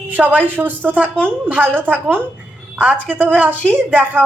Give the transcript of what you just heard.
সবাই সুস্থ থাকুন, ভালো থাকুন। আজকে তবে আসি, দেখা।